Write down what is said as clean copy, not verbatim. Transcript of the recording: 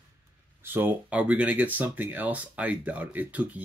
So are we going to get something else? I doubt it. It took